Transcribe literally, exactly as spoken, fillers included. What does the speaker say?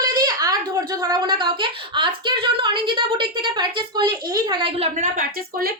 বলে দিই, আর ধৈর্য ধরাবো না কাউকে। আজকের জন্য অনিন্দিতা বুটিক থেকে পারচেস করলে, এই ঢাকাইগুলো আপনারা পারচেস করলে।